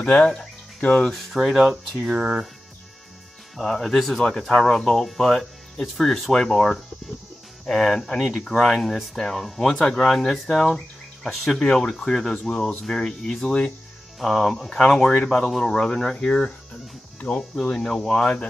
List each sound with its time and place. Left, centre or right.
0.0 s speech: centre
1.1 s speech: centre
3.5 s speech: centre
6.3 s speech: centre
7.7 s speech: centre; by 17.5 s left
17.6 s speech: centre